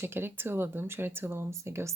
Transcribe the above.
Çekerek tığladım. Şöyle tığlamamı size göstereyim.